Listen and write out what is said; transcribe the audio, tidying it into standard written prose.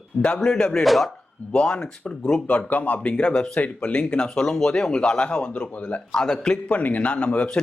www.bornexpertgroup.com அப்படிங்கிற website இப்போ link நான் சொல்லும் போதே உங்களுக்கு அழகாக வந்திருக்கும். இதில் அதை கிளிக் பண்ணீங்கன்னா நம்ம வெப்சைட்.